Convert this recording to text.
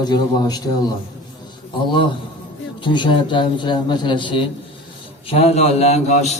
Görə bağışlayarlar. Allah bütün şəhidlərimizi rəhmət eləsin. Şəhid ailələrin qarşısında.